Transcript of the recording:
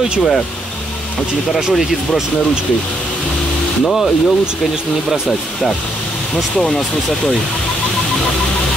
Устойчивая, очень хорошо летит с брошенной ручкой. Но ее лучше, конечно, не бросать. Так, ну что у нас с высотой?